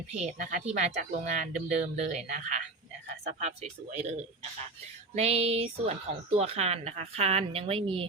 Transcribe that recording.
เพจนะคะที่มาจากโรงงานเดิมๆเลยนะคะนะคะ สภาพสวยๆเลยนะคะ ในส่วนของตัวคานนะคะ คานยังไม่มี